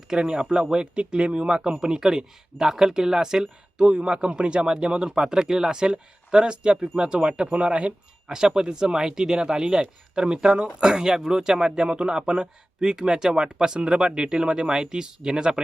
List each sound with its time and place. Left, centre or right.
0.1 s speech: centre
3.8 s speech: right
8.3 s speech: centre